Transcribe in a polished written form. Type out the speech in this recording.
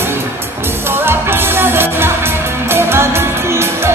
Before I put another notch in my lipstick.